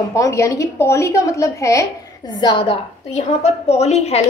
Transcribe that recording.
Compound, यानी कि poly का मतलब है ज्यादा, तो यहाँ पर पॉली।